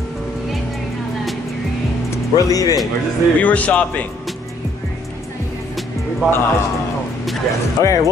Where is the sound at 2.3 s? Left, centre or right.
Left.